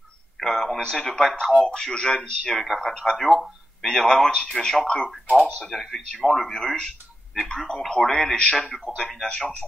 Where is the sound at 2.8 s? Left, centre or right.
Centre.